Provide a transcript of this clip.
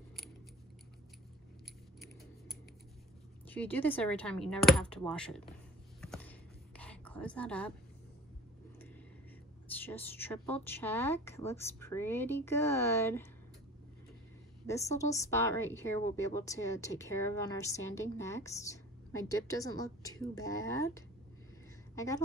If you do this every time, you never have to wash it. Okay, close that up. Let's just triple check. Looks pretty good. This little spot right here we'll be able to take care of on our sanding next. My dip doesn't look too bad. I got a